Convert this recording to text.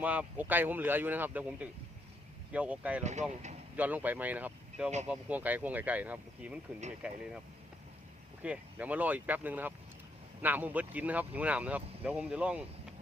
ว่าอกไก่ผมเหลืออยู่นะครับเดี๋ยวผมจะ เกี่ยวอกไก่แล้วย่องย้อนลงไปไหมนะครับแต่ว่าควงไก่ควงไก่นะครับเมื่อกี้มันขึ้นอยู่ไก่เลยนะครับ โอเคเดี๋ยวมารออีกแป๊บหนึ่งนะครับ น้ำผมเบิดกินนะครับหิวน้ำนะครับเดี๋ยวผมจะล่อง